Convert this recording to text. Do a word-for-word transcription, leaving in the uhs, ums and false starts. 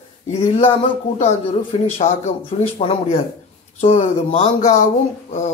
இது இல்லாமல் கூட்டாஞ்சோறு ஃபினிஷ் ஆக்க ஃபினிஷ் பண்ண முடியாது. ஸோ இது மாங்காவும்.